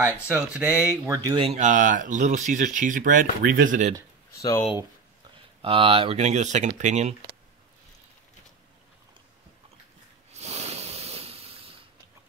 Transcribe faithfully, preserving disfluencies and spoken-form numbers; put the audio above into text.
All right, so today we're doing uh, Little Caesars Cheesy Bread Revisited. So uh, we're gonna get a second opinion.